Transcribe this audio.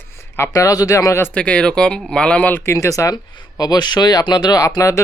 আপনারাও যদি আমার কাছ থেকে এরকম মালামাল কিনতে চান, অবশ্যই আপনাদের।